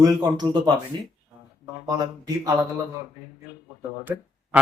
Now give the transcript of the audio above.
Dual control তো পাবেনই, normal এবং deep আলাদা আলাদা নিয়ন্ত্রণ করতে পারবেন।